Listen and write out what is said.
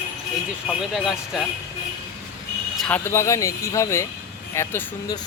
এই যে সবেদা গাছটা ছাদ বাগানে কিভাবে এত সুন্দর।